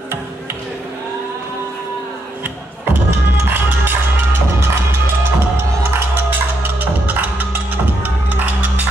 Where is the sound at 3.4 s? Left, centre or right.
Right.